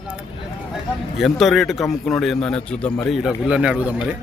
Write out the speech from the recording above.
ఎంత రేటుకు అమ్ముకున్నాడు ఏందనేది చూద్దాం మరి. ఇక్కడ వీళ్ళని అడుగుదాం మరి.